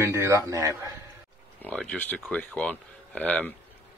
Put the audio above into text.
And do that now. Right, just a quick one.